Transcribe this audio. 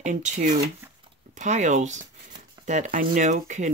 into piles that I know can